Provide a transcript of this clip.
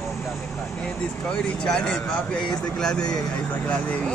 En Discovery Channel, papi, ahí esta clase de.